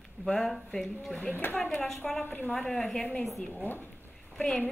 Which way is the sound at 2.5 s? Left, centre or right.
Centre.